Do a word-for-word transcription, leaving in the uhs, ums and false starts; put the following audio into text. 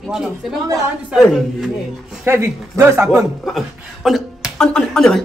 Voilà. C'est même quoi? Fais vite. Deux, ça peut. On on on on.